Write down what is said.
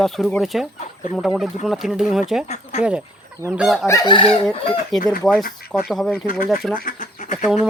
শুরু করেছে। এর মোটামুটি দুটো না তিনটে ডিম হয়েছে, ঠিক আছে বন্ধুরা। আর এই যে এদের বয়স কত হবে আমি ঠিক বলতে পারছি না, একটা অনুমান।